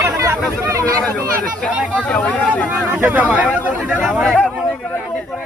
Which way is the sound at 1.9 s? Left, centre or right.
Centre.